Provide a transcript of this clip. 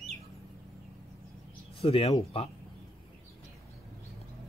4.58。